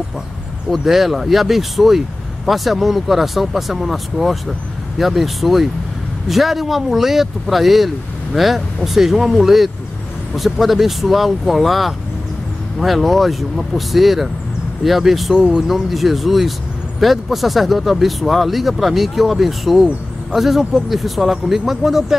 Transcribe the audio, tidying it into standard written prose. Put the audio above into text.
Roupa ou dela e abençoe. Passe a mão no coração, passe a mão nas costas e abençoe. Gere um amuleto para ele, né? Ou seja, um amuleto. Você pode abençoar um colar, um relógio, uma pulseira e abençoe em nome de Jesus. Pede para o sacerdote abençoar, liga para mim que eu abençoo. Às vezes é um pouco difícil falar comigo, mas quando eu